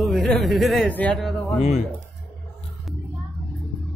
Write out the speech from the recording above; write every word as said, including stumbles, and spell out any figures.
हम्म।